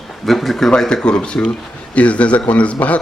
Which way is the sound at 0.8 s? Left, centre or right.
Centre.